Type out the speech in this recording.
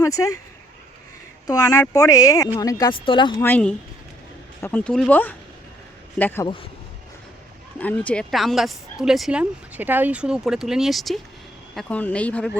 হয়েছে। তো আনার পরে অনেক গাছ তোলা হয়নি, তখন তুলবো, দেখাবো। আর নিচে একটা আম গাছ তুলেছিলাম, সেটাই শুধু উপরে তুলে নিয়ে এসেছি। এখন এইভাবে।